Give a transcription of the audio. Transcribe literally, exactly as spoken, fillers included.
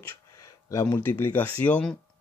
La multiplicación.